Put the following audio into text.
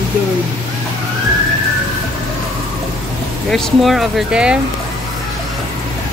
There's more over there.